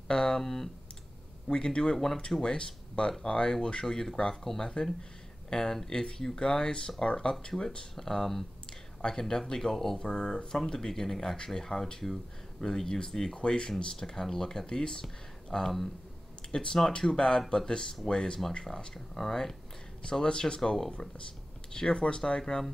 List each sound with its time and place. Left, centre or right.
0.1 s speech: centre
0.4 s speech: centre
1.5 s speech: left
3.8 s speech: centre
20.0 s speech: left
22.4 s speech: centre